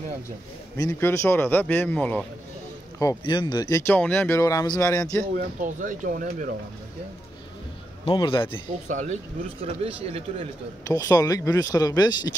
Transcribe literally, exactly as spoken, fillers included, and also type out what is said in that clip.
Minib ko'rishaveradi bemalol. Xo'p, endi ikkovini ham beraveramiz variantga. U ham toza, ikkovini ham beraveramiz aka. Nomerni ayting. to'qsonlik bir yuz qirq besh ellik to'rt ellik to'rt. to'qsonlik bir yuz qirq besh.